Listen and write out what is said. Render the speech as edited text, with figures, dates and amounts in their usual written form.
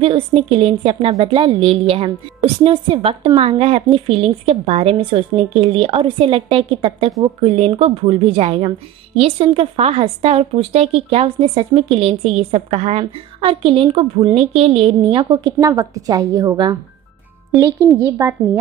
भी उसने किलेन से अपना बदला ले लिया है। उसने उससे वक्त मांगा है अपनी फीलिंग्स के बारे में सोचने के लिए और उसे लगता है कि तब तक वो किलेन को भूल भी जाएगा। ये सुनकर फा हंसता है और पूछता है कि क्या उसने सच में किलेन से ये सब कहा है और किलेन को भूलने के लिए निया को कितना वक्त चाहिए होगा। लेकिन ये बात निया